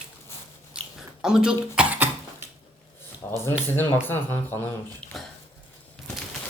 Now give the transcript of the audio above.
Ama çok Ağzını sildim, baksana sana kanamış.